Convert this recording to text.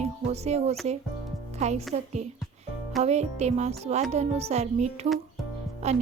હોશે હોશે ખાઈ શકે. હવે તેમાં સ્વાદ અનુસાર મીઠું અને